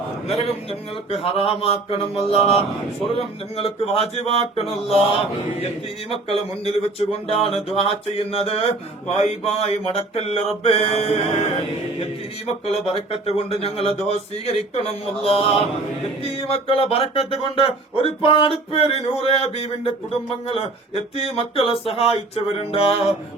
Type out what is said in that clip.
നരകം ഞങ്ങൾക്ക് ഹറാമാക്കണമല്ല, സ്വർഗം ഞങ്ങൾക്ക് വാജിബാക്കണല്ല. യതീമക്കളെ മുന്നിൽ വെച്ചുകൊണ്ടാണ് ദുആ ചെയ്യുന്നത്. ബായ് ബായ് മടക്കല്ല റബ്ബേ. യതീമക്കളെ ബറക്കത്ത് കൊണ്ട് ഞങ്ങളെ ദുആ സ്വീകരിക്കണം അല്ലാ. യതീമക്കളെ ബറക്കത്ത് കൊണ്ട് ഒരുപാട് പേര് നൂറേ ബീവിന്റെ കുടുംബങ്ങള് യതീമക്കളെ സഹായിച്ചവരുണ്ട്.